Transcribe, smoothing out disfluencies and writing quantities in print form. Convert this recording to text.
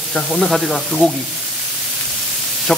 자, 오늘 가져가 그 고기.